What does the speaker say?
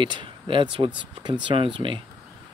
That's what concerns me.